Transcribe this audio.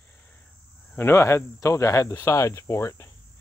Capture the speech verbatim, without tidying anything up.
I know I had told you I had the sides for it.